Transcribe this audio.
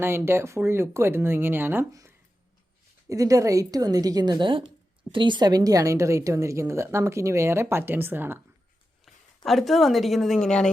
അതിന്റെ full look വരുന്നത് ഇങ്ങനെയാണ്. ഇതിന്റെ റേറ്റ് വന്നിരിക്കുന്നത് 370 ആണ് ഇതിന്റെ റേറ്റ് വന്നിരിക്കുന്നത്. നമുക്കിനി വേറെ പാറ്റേൺസ് കാണാം. അടുത്തത് വന്നിരിക്കുന്നത് ഇങ്ങനെയാണ്.